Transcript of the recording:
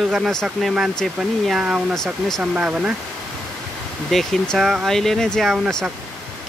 गर्न सक्ने मान्छे पनि यहाँ आउन सक्ने सम्भावना देखिन्छ। अहिले नै चाहिँ आउन।